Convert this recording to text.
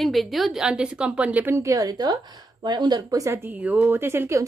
बेचिदियो। अनि त्यसपछि कम्पनीले पनि के गर्यो त भने उनीहरूको पैसा दियो। त्यसैले के हुन्छ?